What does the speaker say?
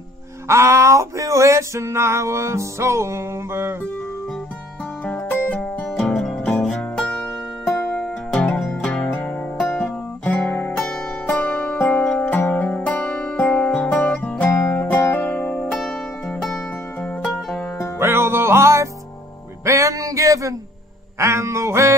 I'll be wishing I was sober. Well, the life we've been given and the way.